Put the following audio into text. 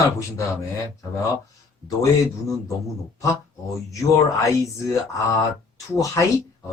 보신 다음에 자, 봐요. 너의 눈은 너무 높아? Your eyes are too high?